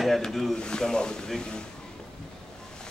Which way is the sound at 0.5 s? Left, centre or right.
Centre.